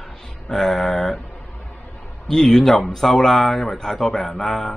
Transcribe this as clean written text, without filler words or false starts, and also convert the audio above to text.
醫院又唔收啦，因為太多病人啦。